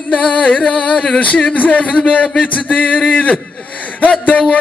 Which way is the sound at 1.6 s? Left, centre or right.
Left.